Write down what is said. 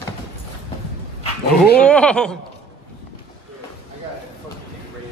Whoa!